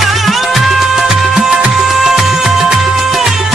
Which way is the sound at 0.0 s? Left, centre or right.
Centre.